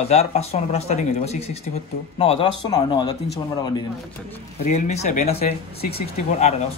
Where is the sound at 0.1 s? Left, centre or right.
Centre.